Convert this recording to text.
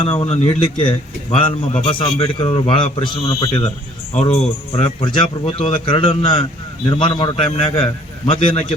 ನೀಡಲಿಕ್ಕೆ ಭಾಳ ನಮ್ಮ ಬಾಬಾ ಸಾಹೇಬ್ ಅಂಬೇಡ್ಕರ್ ಅವರು ಭಾಳ ಪರಿಶ್ರಮವನ್ನು ಪಟ್ಟಿದ್ದಾರೆ. ಅವರು ಪ್ರಜಾಪ್ರಭುತ್ವದ ಕರಡನ್ನು ನಿರ್ಮಾಣ ಮಾಡೋ ಟೈಮ್ನಾಗ ಮೊದಲು ಏನಾಕಿತ್ತು?